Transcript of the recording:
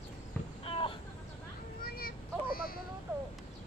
Ah! Oh, magluluto.